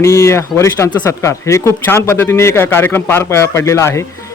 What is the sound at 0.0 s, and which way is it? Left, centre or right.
Speech, centre.